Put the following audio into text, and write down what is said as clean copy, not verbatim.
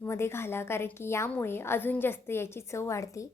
घाला, कारण की यामुळे अजून जास्त याची चव वाढते.